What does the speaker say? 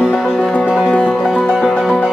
(no speech)